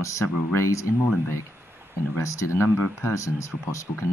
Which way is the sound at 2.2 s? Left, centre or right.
Left.